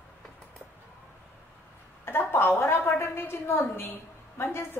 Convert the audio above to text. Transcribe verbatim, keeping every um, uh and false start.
आता power of अटर्नीची नोंदणी म्हणजेच.